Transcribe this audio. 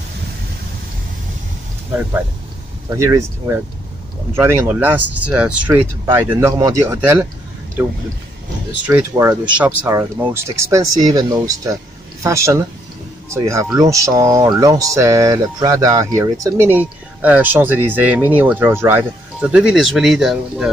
Very quiet. So here is where I'm driving on the last street by the Normandie Hotel, the street where the shops are the most expensive and most fashion. So you have Longchamp, Lancel, Prada here. It's a mini Champs-Élysées, mini Water Drive. So Deauville is really the